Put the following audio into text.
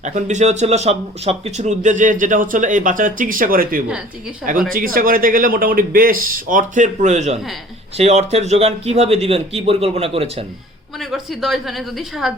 এখন বিষয় হচ্ছিল সবকিছুর উদ্দেশ্যে যেটা হচ্ছিল এই বাচ্চারা চিকিৎসা করাইতে হইব। হ্যাঁ, চিকিৎসা করাইতে এখন চিকিৎসা করাইতে গেলে মোটামুটি বেশ অর্থের প্রয়োজন। হ্যাঁ। সেই অর্থের যোগান কিভাবে দিবেন, কি পরিকল্পনা করেছেন? মনে করছি 10 জনে যদি সাহায্য।